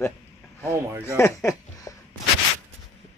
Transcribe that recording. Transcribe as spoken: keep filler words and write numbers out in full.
Oh my God.